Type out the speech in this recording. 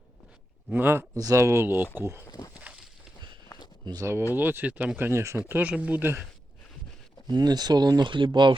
На заволоку. В заволоці там, звісно, теж буде не солоно хлібав.